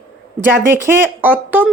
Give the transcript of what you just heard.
যা দেখে অত্যন্ত।